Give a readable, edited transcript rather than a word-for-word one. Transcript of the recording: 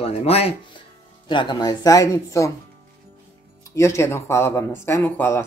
Moje, draga moja zajednico, još jednom hvala vam na svemu, hvala.